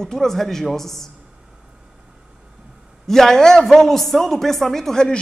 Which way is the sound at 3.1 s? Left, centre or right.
Centre.